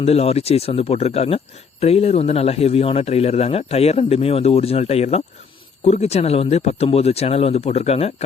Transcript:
வந்து lorry size வந்து போட்டிருக்காங்க. ட்ரெய்லர் வந்து நல்லா ஹெவியான ட்ரெய்லர் தாங்க. டயர் ரெண்டுமே வந்து ஒரிஜினல் டயர் தான். குறுக்கு சேனல் வந்து 19 சேனல் வந்து போட்டிருக்காங்க.